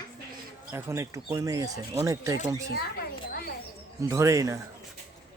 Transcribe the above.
এখন একটু কমে গেছে, অনেকটাই কমছে, ধরেই না।